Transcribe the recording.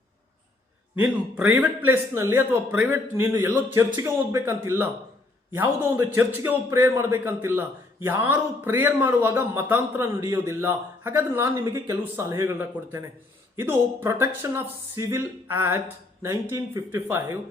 ನೀನು ಪ್ರೈವೇಟ್ ಪ್ಲೇಸ್ನಲ್ಲಿ ಅಥವಾ ಪ್ರೈವೇಟ್, ನೀನು ಎಲ್ಲೋ ಚರ್ಚ್ಗೆ ಹೋಗ್ಬೇಕಂತಿಲ್ಲ, ಯಾವುದೋ ಒಂದು ಚರ್ಚ್ಗೆ ಹೋಗಿ ಪ್ರೇಯರ್ ಮಾಡಬೇಕಂತಿಲ್ಲ. ಯಾರು ಪ್ರೇಯರ್ ಮಾಡುವಾಗ ಮತಾಂತರ ನಡೆಯೋದಿಲ್ಲ. ಹಾಗಾದ್ರೆ ನಾನು ನಿಮಗೆ ಕೆಲವು ಸಲಹೆಗಳನ್ನ ಕೊಡ್ತೇನೆ. ಇದು Protection of Civil Act 1955.